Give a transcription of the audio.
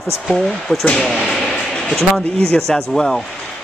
Toughest pull, but you're not the easiest as well.